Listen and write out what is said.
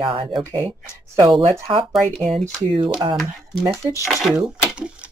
Okay, so let's hop right into message 2.